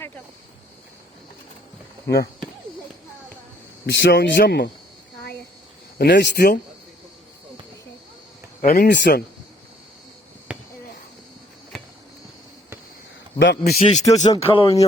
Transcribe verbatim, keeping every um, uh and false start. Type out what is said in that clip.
Ne? Bir şey oynayacak mı? Hayır. Ne istiyorsun? Emin misin? Evet. Bak bir şey istiyorsan kal oynayalım.